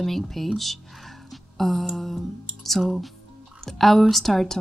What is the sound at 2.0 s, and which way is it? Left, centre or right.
Music, centre.